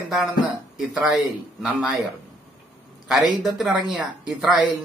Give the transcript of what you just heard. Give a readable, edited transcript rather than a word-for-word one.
എന്താണെന്ന് ഇസ്രായേൽ നന്നായി അറിഞ്ഞു. കരയുദ്ധത്തിനിറങ്ങിയ ഇസ്രായേലിന്.